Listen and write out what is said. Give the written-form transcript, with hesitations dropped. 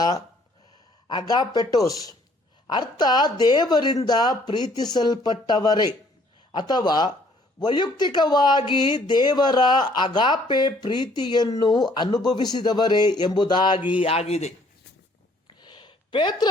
ಅಗಾಪೆಟೋಸ್ ಅರ್ಥ ದೇವರಿಂದ ಪ್ರೀತಿಸಲ್ಪಟ್ಟವರೇ ಅಥವಾ ವೈಯಕ್ತಿಕವಾಗಿ ದೇವರ ಅಗಾಪೆ ಪ್ರೀತಿಯನ್ನು ಅನುಭವಿಸಿದವರೇ ಎಂಬುದಾಗಿ ಆಗಿದೆ. ಪೇತ್ರ.